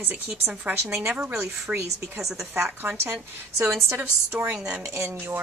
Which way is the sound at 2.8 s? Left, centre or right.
Right.